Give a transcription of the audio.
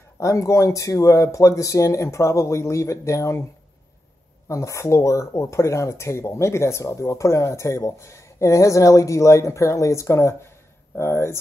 I'm going to plug this in and probably leave it down on the floor or put it on a table. Maybe that's what I'll do. I'll put it on a table. And it has an LED light, and apparently it's